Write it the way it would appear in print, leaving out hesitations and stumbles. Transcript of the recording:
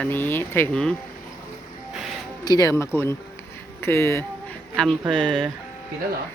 อนนี้ถึง ที่เดิมมาคุณ คือ อำเภอ ปิดแล้วเหรอ?